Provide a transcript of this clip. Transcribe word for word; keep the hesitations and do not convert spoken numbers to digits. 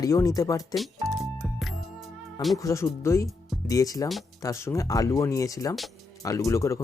নিতে পারতেন। আমি খোসা শুদ্ধই দিয়েছিলাম, তার সঙ্গে আলুও নিয়েছিলাম। আলুগুলোকে এরকম।